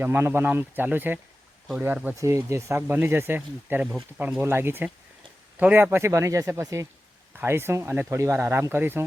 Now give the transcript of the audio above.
જમવાનું બનાવવાનું ચાલુ છે. થોડી વાર પછી જે શાક બની જશે, અત્યારે ભૂખ પણ બહુ લાગી છે. થોડી વાર પછી બની જશે, પછી ખાઈશું અને થોડી વાર આરામ કરીશું.